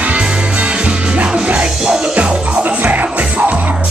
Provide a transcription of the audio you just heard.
Now the bank pulled the note on the family farm.